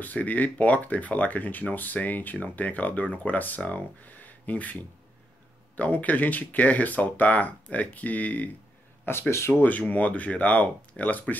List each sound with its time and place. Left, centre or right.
0.0 s speech: left
9.1 s speech: left
9.5 s speech: left